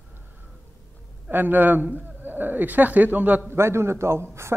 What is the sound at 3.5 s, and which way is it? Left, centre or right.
Speech, right.